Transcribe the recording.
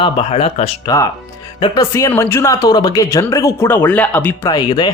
ಬಹಳ ಕಷ್ಟ. Doctor CN Manjunath ಅವರ ಬಗ್ಗೆ ಜನರಿಗೂ ಕೂಡ ಒಳ್ಳೆ ಅಭಿಪ್ರಾಯ ಇದೆ.